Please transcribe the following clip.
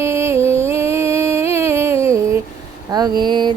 अगे।